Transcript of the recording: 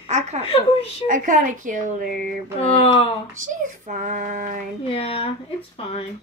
I kind of killed her, but she's fine. Yeah, it's fine.